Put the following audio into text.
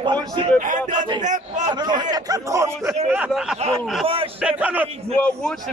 And the leper came They cannot. You are worshiping.